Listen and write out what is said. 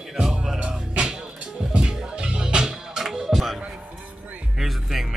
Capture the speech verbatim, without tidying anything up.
You know, but um. But here's the thing, man.